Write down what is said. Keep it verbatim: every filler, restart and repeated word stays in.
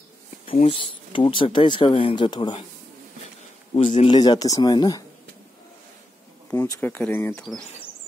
पूंछ टूट सकता है इसका बहन जो थोड़ा उस दिन ले जाते समय ना पूंछ का करेंगे थोड़ा।